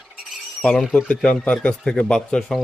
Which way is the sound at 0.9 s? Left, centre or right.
Left.